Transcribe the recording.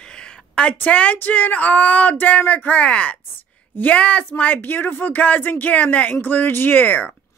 Attention all Democrats. Yes, my beautiful cousin Kim, that includes you.